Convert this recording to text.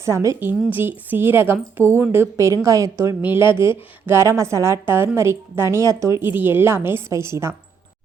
Example இஞ்சி, சீரகம், பூண்டு, பெருங்காயத்தூள், மிளகு, கரம் மசாலா, டர்மரிக், தனியாத்தூள் இது எல்லாமே ஸ்பைசி தான்.